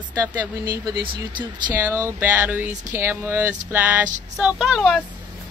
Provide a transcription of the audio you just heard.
Stuff that we need for this YouTube channel, batteries, cameras, flash. So follow us.